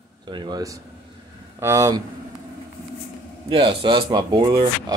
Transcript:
So anyways, yeah, so that's my boiler.